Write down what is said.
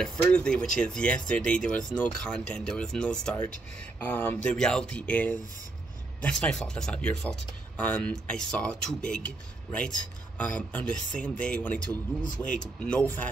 The first day, which is yesterday, there was no content, there was no start. The reality is, that's my fault, that's not your fault. I saw too big, right? On the same day, wanting to lose weight, no fat.